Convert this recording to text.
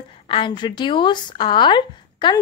and reduce our